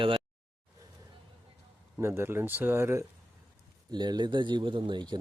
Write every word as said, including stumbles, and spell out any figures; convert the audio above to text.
നെതർലൻഡ്സുകാർ ലളിത ജീവിതം നയിക്കുന്ന.